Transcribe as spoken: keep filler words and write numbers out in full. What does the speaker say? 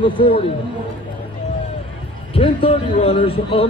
The forty. ten thirty runners on.